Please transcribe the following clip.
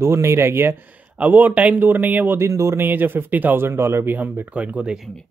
दूर नहीं रह गया है। अब वो टाइम दूर नहीं है, वो दिन दूर नहीं है जब $50,000 भी हम बिटकॉइन को देखेंगे।